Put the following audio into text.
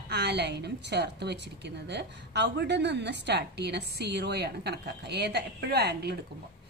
ആ ലൈനും ചേർത്ത് വെച്ചിരിക്കുന്നത്. അവിടെ നിന്ന് സ്റ്റാർട്ട് ചെയ്യണ സീറോയാണ് കണക്കാക്കുക. എപ്പോഴും ആംഗിൾ എടുക്കുമ്പോൾ.